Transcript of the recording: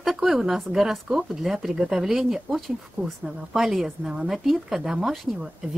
Такой у нас гороскоп для приготовления очень вкусного, полезного напитка домашнего.